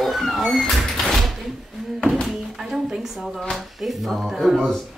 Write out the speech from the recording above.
No. Maybe. I don't think so though. They fucked up. It was.